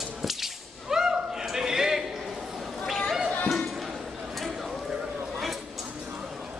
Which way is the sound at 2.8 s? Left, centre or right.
Centre.